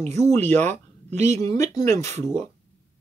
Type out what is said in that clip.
Julia liegen mitten im Flur.